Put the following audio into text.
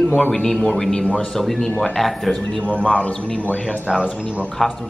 More, we need more, we need more. So we need more actors, we need more models, we need more hairstylists, we need more costume.